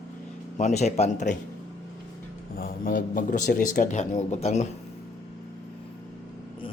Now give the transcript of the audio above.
Mao ni siya pantry. Mga mag-groceries ka diha nimo butang, no.